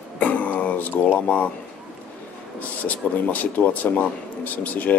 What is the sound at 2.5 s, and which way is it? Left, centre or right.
A man's voice, left.